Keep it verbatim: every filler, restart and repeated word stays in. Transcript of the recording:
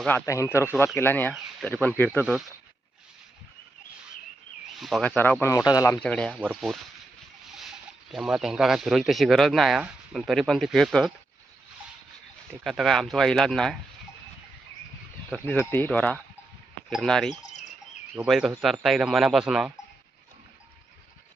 बघा, आता ह्यांनी चराव सुरुवात केला नाही हा, तरी पण फिरतातच. बघा, सराव पण मोठा झाला आमच्याकडे हा भरपूर. त्यामुळे त्यांका काय फिरवायची तशी गरज नाही हा, पण तरी पण ते फिरतात. ते का आता काय आमचा काय इलाज नाही. तसलीच होती ढोरा फिरणारी. ह्यो बैल कसं चरता एकदम मनापासून हा.